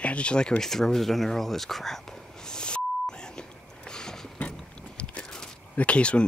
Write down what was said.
How did you like how he throws it under all his crap? Man. The case wouldn't.